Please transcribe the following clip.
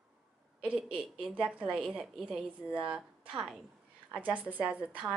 Exactly, it is the time. I just said the time.